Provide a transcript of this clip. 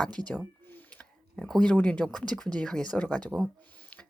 아끼죠. 고기를 우리는 좀 큼직큼직하게 썰어가지고.